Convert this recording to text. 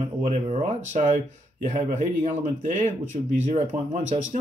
Or whatever, right? So you have a heating element there, which would be 0.1. So it's